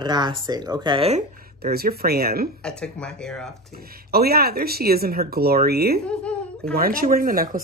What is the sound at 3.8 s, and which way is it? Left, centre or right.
Speech, right.